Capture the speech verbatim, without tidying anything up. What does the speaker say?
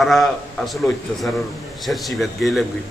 তারা আসলে অত্যাচারের শেষ সীমাত গেলাম।